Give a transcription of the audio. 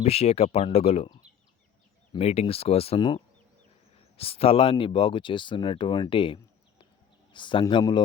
అభిషేక పండుగలు మీటింగ్స్ కోసము స్థలాన్ని బాగు చేస్తున్నటువంటి సంఘంలో.